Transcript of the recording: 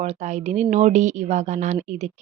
ಇದ್ದೀನಿ. ನೋಡಿ, ಇವಾಗ ನಾನು ಇದಕ್ಕೆ.